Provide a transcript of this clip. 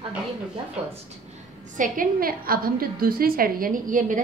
अब ये हो गया फर्स्ट। सेकंड में अब हम जो दूसरी साइड, यानी ये मेरा।